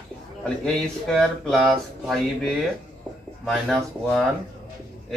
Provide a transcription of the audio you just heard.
তাহলে a square plus 5a minus 1।